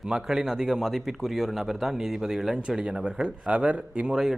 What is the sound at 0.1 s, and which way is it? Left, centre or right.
A man's voice, centre.